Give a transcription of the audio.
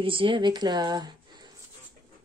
Divisé avec la.